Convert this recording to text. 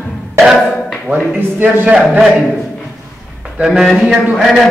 والاسترجاع دائما 8000.